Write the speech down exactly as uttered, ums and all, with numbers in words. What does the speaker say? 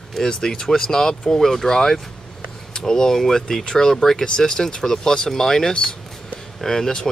Is the twist knob four-wheel drive, along with the trailer brake assistance for the plus and minus. And this one